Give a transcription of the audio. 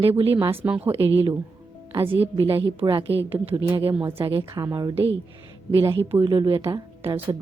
বুলি মাছ মাংস এৰিলোঁ, আজি বিলাহী পোৰাকৈ একদম ধুনীয়াকৈ মজাকৈ খাম আৰু দেই। বিলাহী পুৰি ল'লোঁ এটা, তাৰপিছত।